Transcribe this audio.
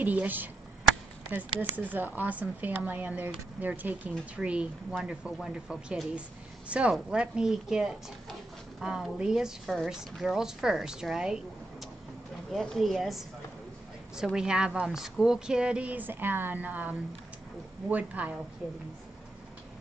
Kitty-ish, because this is an awesome family and they're taking three wonderful, wonderful kitties. So let me get Leah's first, girls first, right? I'll get Leah's. So we have school kitties and woodpile kitties.